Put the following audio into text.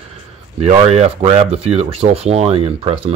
The RAF grabbed the few that were still flying and pressed them